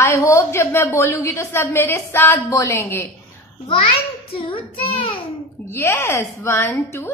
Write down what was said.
I hope जब मैं बोलूंगी तो सब मेरे साथ बोलेंगे। 1 to 10. Yes, 1 to